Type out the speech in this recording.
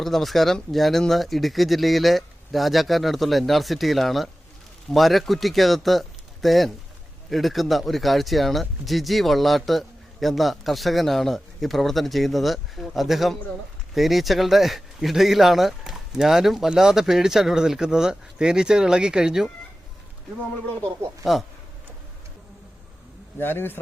നമസ്കാരം. ഞാനിന്ന് ഇടുക്കി ജില്ലയിലെ രാജാക്കാടിനടുത്തുള്ള NR സിറ്റിയിലാണ്. മരക്കുറ്റിക്കകത്ത് തേൻ എടുക്കുന്ന ഒരു കാഴ്ചയാണ്. ജിജി വള്ളാട്ട് എന്ന കർഷകനാണ് ഈ പ്രവർത്തനം ചെയ്യുന്നത്. അദ്ദേഹം തേനീച്ചകളുടെ ഇടയിലാണ്. ഞാനും വല്ലാതെ പേടിച്ചാണ് ഇവിടെ നിൽക്കുന്നത്. തേനീച്ചകൾ ഇളകിക്കഴിഞ്ഞു. ഞാനും ഈ